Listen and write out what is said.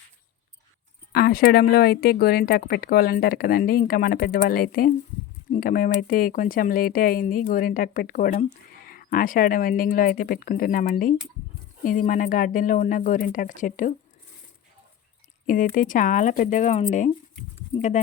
ఆషాఢంలో అయితే గోరింటాకు పెట్టుకోవాలంటారు కదండి ఇంకా మన పెద్దవాళ్ళు అయితే. ఇంకా మేమైతే కొంచెం లేటే అయింది గోరింటాకు పెట్టుకోవడం. ఆషాఢం ఎండింగ్లో అయితే పెట్టుకుంటున్నామండి. ఇది మన గార్డెన్లో ఉన్న గోరింటాకు చెట్టు. ఇదైతే చాలా పెద్దగా ఉండే. ఇంకా.